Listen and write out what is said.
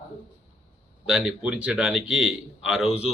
దాన్ని పూరించడానికి ఆ రోజు.